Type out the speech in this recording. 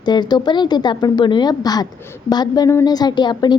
तर तोपर्यंत इथं आपण बनवूया भात. भात बनवण्यासाठी आपण.